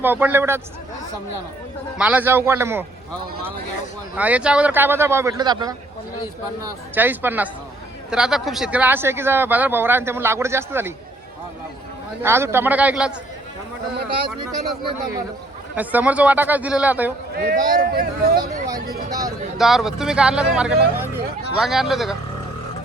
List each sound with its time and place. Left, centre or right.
0.0 s speech: centre
2.0 s speech: centre
4.2 s speech: centre
6.9 s speech: centre
12.2 s speech: centre
15.7 s speech: centre
17.3 s speech: right
19.5 s speech: centre